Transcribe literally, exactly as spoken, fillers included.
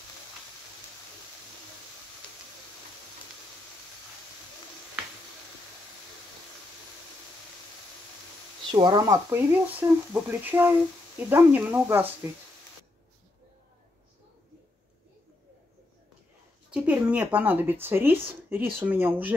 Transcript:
Все, аромат появился. Выключаю и дам немного остыть. Теперь мне понадобится рис. Рис у меня уже